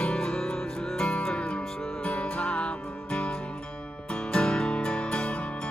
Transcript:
Was the first love I was in.